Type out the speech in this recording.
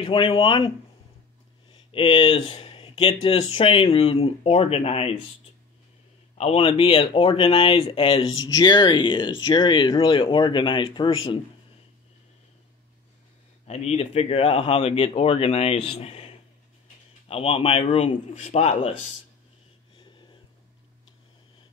2021 is get this training room organized. I want to be as organized as Jerry is. Jerry is really an organized person. I need to figure out how to get organized. I want my room spotless.